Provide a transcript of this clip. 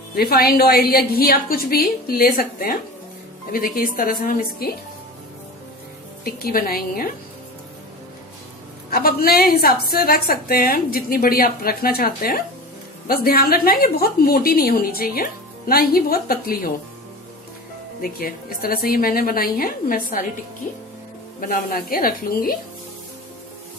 Refined oil या घी, आप कुछ भी ले सकते हैं। अभी देखिए इस तरह से हम इसकी टिक्की बनाएंगे। आप अपने हिसाब से रख सकते हैं जितनी बड़ी आप रखना चाहते हैं। बस ध्यान रखना है कि बहुत मोटी नहीं होनी चाहिए, ना ही बहुत पतली हो। देखिए इस तरह से ये मैंने बनाई है। मैं सारी टिक्की बना बना के रख लूंगी।